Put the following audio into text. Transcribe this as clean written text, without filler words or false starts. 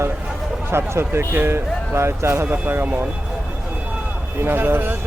700 থেকে প্রায় 4000 টাকা মন, 3000।